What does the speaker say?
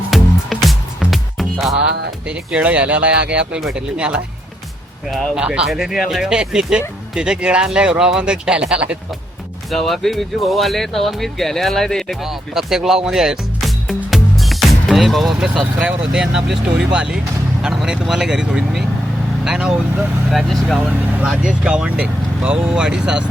तर हा त्याचे केळं घ्यायला आलाय, काही आपल्याला भेटेल नाही आलाय. भेटायला नाही आलाय. तिथे केळं आणल्या घरून, आपण तो घ्यायला आलाय तो. जेव्हा बी विजू भाऊ आले तेव्हा मीच घ्यायला आलाय ते. हा, प्रत्येक ब्लॉग मध्ये आहेस. हे भाऊ आपले सबस्क्रायबर होते, यांना आपली स्टोरी पाहिली आणि म्हणे तुम्हाला घरी सोडीन मी. काय नाव तुमचं? राजेश गावंडे. राजेश गावंडे भाऊ 2.5.